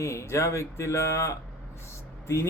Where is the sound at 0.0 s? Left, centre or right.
Left.